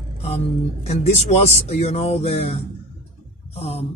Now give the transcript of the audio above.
And this was, you know, the